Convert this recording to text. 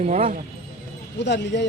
उधार लीजिए।